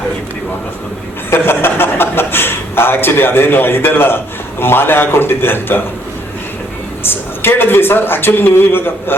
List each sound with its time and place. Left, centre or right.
1.3 s a man's voice: left
7.0 s speech: left